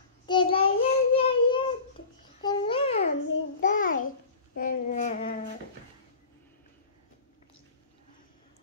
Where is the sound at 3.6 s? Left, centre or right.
Left.